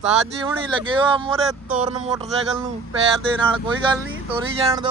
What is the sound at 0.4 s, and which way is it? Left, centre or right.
Speech, centre.